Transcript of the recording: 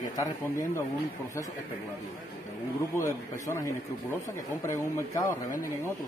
Está respondiendo a un proceso especulativo de un grupo de personas inescrupulosas que compran en un mercado, revenden en otro.